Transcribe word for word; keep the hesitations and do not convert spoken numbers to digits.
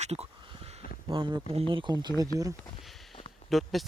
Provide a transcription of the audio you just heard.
Var mı yok mu onları kontrol ediyorum. dört beş.